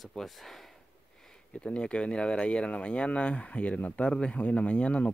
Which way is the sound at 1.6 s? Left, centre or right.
Centre.